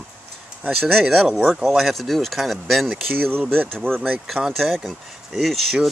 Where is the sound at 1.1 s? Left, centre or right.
Centre.